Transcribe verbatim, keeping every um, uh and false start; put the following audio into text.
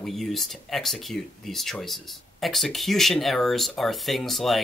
We use to execute these choices. Execution errors are things like